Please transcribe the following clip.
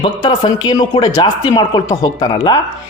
ಭಕ್ತರ ಸಂಖ್ಯೆಯನ್ನು ಕೂಡ ಜಾಸ್ತಿ ಮಾಡ್ಕೊಳ್ತಾ ಹೋಗ್ತಾನಲ್ಲ.